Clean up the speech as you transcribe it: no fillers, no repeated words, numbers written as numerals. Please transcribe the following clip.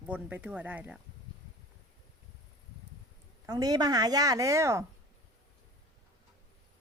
วนไปทั่วได้แล้ว ทองดีมาหาย่าเร็ว